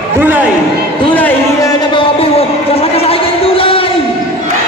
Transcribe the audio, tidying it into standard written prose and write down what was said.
Dulay! Dulay! Hindi na makabuo. Kasakasakay kay Dulay!